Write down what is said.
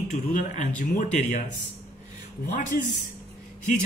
To rural and remote areas. What is his